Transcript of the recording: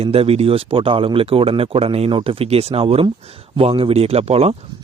எந்த வீடியோஸ் போட்டாலும் உங்களுக்கு உடனுக்குடனே நோட்டிஃபிகேஷனாக வரும். வாங்க வீடியோக்குள்ள போகலாம்.